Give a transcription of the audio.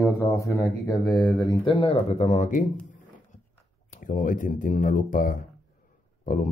Otra opción aquí que es de linterna, que la apretamos aquí. Y como veis tiene una luz para alumbrar.